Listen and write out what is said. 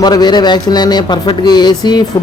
మరి వేరే వ్యాక్సిన్ అన్ని పర్ఫెక్ట్గా వేసి ఫుడ్.